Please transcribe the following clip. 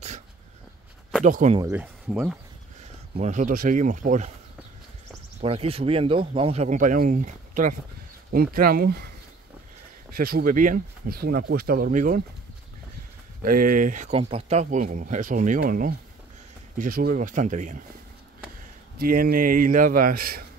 2,9. Bueno, nosotros seguimos por aquí subiendo. Vamos a acompañar un tramo. Se sube bien, es una cuesta de hormigón compactado, bueno, como es hormigón, ¿no? Y se sube bastante bien. Tiene hiladas.